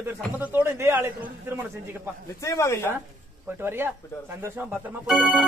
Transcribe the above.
பேர் சம்மதத்தோட இதே ஆலயத்துல வந்து திருமணம் செஞ்சுக்கப்பா. நிச்சயமாக ஐயா. போயிட்டு வரியா? சந்தோஷமா பத்திரமா போயிட்டு.